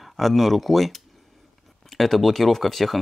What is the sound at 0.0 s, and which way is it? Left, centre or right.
Speech, centre.